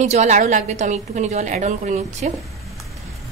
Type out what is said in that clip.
জল আরও লাগবে, তো আমি একটুখানি জল অ্যাড অন করে নিচ্ছি।